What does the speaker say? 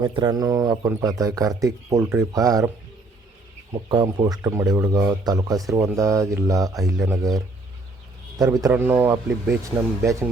मित्रांनो, आपण पाहताय कार्तिक पोल्ट्री फार्म, मुक्काम पोस्ट मढेवडगाव, तालुका श्रीगोंदा, जिल्हा अहिल्यानगर. तर मित्रांनो, आपली बॅच.